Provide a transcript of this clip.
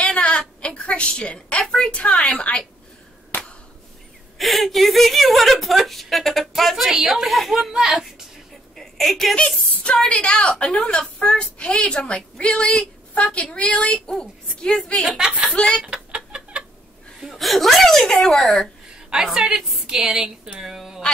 Anna and Christian. Every time I... You think you want to push? Wait, you only have one left. It started out, and on the first page, I'm like, really? Fucking really? Ooh, excuse me. Slip. Literally, they were. I started scanning through.